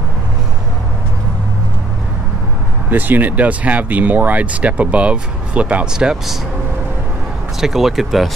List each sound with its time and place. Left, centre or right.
2.9 s speech: right; by 6.3 s centre
7.6 s speech: centre